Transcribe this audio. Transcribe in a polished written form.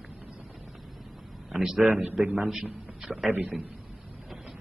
And he's there in his big mansion. He's got everything.